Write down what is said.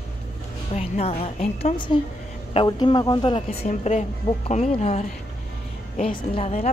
Pues nada, entonces la última góndola que siempre busco mirar es la de la